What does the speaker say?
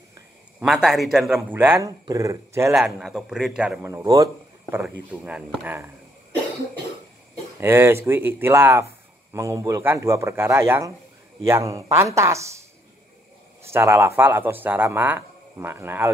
Matahari dan rembulan berjalan atau beredar menurut perhitungannya. Yes, kuwi iktilaf, mengumpulkan dua perkara yang pantas secara lafal atau secara makna.